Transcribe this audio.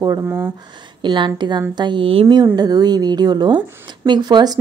ఇలాంటిదంతా ఏమీ ఉండదు ఈ వీడియోలో. మీకు ఫస్ట్.